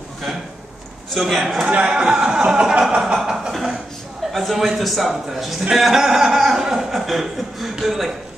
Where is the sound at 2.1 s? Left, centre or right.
Centre.